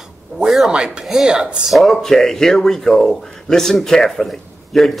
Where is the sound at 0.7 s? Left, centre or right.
Centre.